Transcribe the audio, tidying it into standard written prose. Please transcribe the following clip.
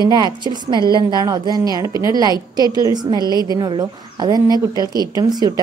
ഇതിന്റെ actual smell എന്താണോ അത് തന്നെയാണ്. പിന്നെ ഒരു ലൈറ്റ് ആയിട്ടുള്ളൊരു സ്മെല്ല് ഇതിനുള്ളൂ. അത് തന്നെ കുട്ടികൾക്ക് ഏറ്റവും സ്യൂട്ടബിൾ.